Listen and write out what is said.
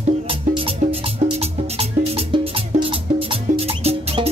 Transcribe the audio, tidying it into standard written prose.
(no speech)